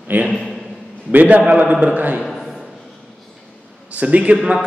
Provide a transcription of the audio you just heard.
Ya. Beda kalau diberkahi. Sedikit.